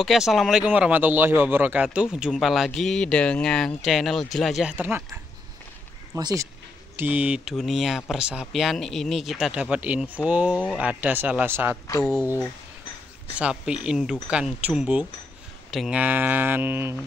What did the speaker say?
Oke, assalamualaikum warahmatullahi wabarakatuh. Jumpa lagi dengan channel Jelajah Ternak. Masih di dunia persapian ini kita dapat info ada salah satu sapi indukan jumbo dengan